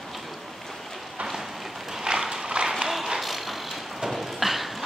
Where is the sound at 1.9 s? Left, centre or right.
Centre.